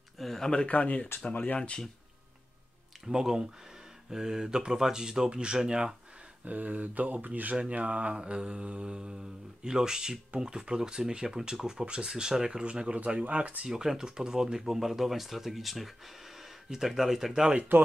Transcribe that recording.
Amerykanie czy tam alianci mogą doprowadzić do obniżenia ilości punktów produkcyjnych Japończyków poprzez szereg różnego rodzaju akcji, okrętów podwodnych, bombardowań strategicznych itd., itd. To